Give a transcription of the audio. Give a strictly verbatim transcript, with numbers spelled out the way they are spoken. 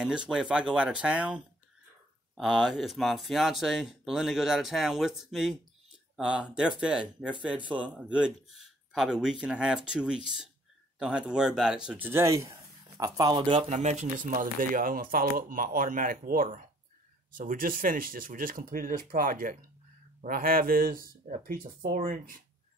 And this way, if I go out of town, uh, if my fiance Belinda goes out of town with me, uh, they're fed. They're fed for a good probably a week and a half, two weeks. Don't have to worry about it. So today, I followed up, and I mentioned this in my other video. I'm gonna follow up with my automatic water. So we just finished this. We just completed this project. What I have is a piece of four inch